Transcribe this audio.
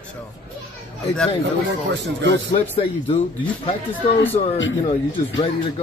So, hey, James, no more questions, guys. Those flips that you do, do you practice those, or you just ready to go?